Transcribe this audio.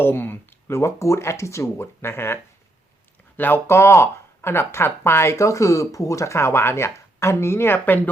มณ์หรือว่า good attitude นะฮะ แล้วก็อันดับถัดไปก็คือภูฮุทคาวาเนี่ย อันนี้เนี่ยเป็น